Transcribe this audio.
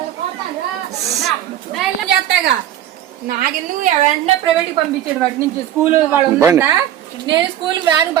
చేస్తాగా నాకెందుకు వెంటనే ప్రైవేట్కి పంపించాడు వాటి నుంచి. స్కూల్ వాళ్ళు ఉందంట, నేను స్కూల్ వ్యాన్.